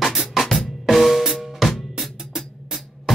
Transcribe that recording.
(no speech)